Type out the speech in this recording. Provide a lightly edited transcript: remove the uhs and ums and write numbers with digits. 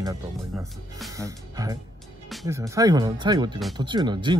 なと思います。はい。ですね、最後の、最後っていうか途中の神